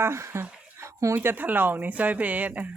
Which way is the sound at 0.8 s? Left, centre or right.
Right.